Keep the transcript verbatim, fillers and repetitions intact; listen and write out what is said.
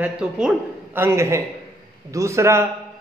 महत्वपूर्ण अंग हैं। दूसरा।